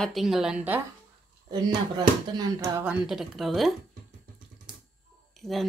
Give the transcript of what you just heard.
பார்த்தீங்களா, எண்ணெய் பிறந்து நன்றாக வந்திருக்கிறது. இதை.